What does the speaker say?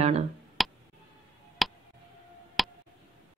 ആണ്.